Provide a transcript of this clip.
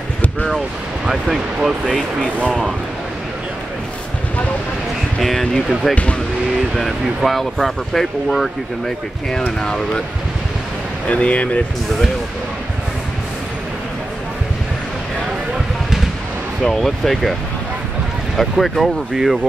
The barrel's, I think, close to 8 feet long. And you can take one of these, and if you file the proper paperwork, you can make a cannon out of it, and the ammunition's available. So let's take a quick overview of